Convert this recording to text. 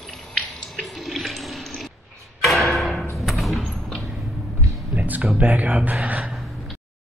Let's go back up.